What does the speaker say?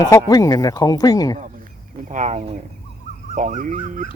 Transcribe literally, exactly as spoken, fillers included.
คอกวิ่งเนี่ยนะของวิ่งเนี่ย มันทางเลย ฟองรีบ